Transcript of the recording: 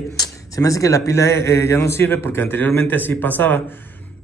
Se me hace que la pila ya no sirve porque anteriormente así pasaba.